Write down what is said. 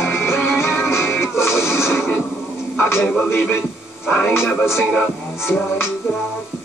The way you shake it, I can't believe it. I ain't never seen a ass like that.